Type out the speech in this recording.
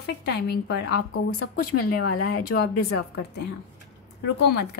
Perfect timing पर आपको वो सब कुछ मिलने वाला है जो आप डिज़र्व करते हैं। रुको मत।